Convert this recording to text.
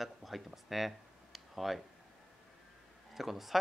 ここ入ってますね。はい。じゃあこのサ